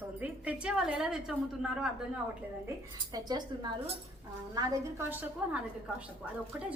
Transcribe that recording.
ఉంది. తెచ్చే వాళ్ళు ఎలా తెచ్చి అమ్ముతున్నారో అర్థం కావట్లేదండి. తెచ్చేస్తున్నారు. నా దగ్గర కాస్ట్ తక్కువ, నా దగ్గర కాస్ట్ తక్కువ, అది ఒక్కటే.